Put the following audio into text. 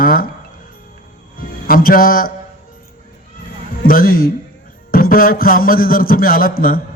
आमच्या दादी पिंपळगाव खांबमध्ये जर तुम्ही आलात ना.